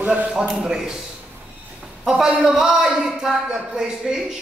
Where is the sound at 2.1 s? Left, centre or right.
Centre.